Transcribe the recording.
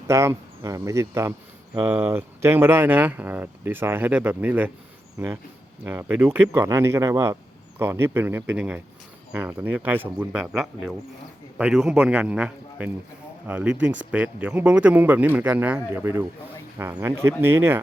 ตามไม่ใช่ติดตาม แจ้งมาได้นะดีไซน์ให้ได้แบบนี้เลยนะไปดูคลิปก่อนหน้านี้ก็ได้ว่าก่อนที่เป็นแบบนี้เป็นยังไง ตอนนี้ก็ใกล้สมบูรณ์แบบละเดี๋ยว ไปดูข้างบนกันนะ เป็นliving space เดี๋ยวข้างบนก็จะมุงแบบนี้เหมือนกันนะ เดี๋ยวไปดู งั้นคลิปนี้เนี่ย